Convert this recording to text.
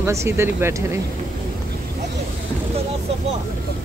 बस इधर ही बैठे रहे।